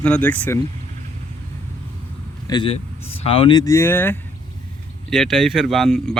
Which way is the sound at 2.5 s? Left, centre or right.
Left.